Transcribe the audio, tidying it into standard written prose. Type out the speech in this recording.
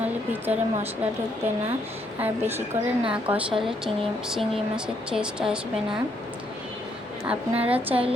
নাহলে ভিতরে মশলা ঢুকবে না, আর বেশি করে না কষালে চিংড়ি মাছের টেস্ট আসবে না। আপনারা চাইলে।